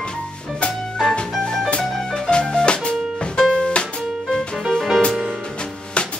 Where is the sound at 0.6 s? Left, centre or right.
Left.